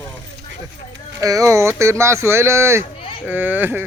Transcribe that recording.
เออโอ้โหตื่นมาสวยเลย เออ